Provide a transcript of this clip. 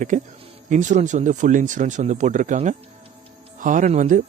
இருக்குது. இன்சூரன்ஸ் வந்து full insurance வந்து போட்டிருக்காங்க. ஹாரன் வந்து